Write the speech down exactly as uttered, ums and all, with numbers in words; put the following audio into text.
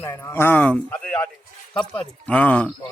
ఆ, అది అది తప్పది. ఆ.